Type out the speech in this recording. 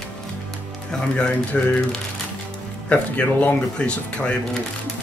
And I'm going to have to get a longer piece of cable.